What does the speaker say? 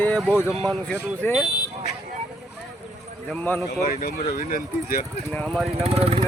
બહુ જમવાનું સેટું છે, જમવાનું તો અમારી નમ્ર વિનંતી છે. અને અમારી નમ્ર વિનંતી.